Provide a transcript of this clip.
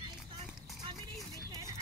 ตอนไม่ได้อยู่ในเคส